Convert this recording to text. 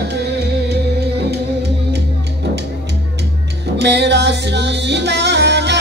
मेरा सीना।